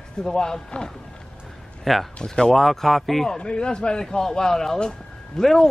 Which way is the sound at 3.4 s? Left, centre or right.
Left.